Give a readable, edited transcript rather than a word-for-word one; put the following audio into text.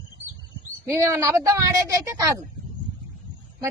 మేమేమన్నా అబద్ధం ఆడేది అయితే కాదు.